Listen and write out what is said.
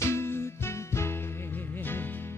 To declare.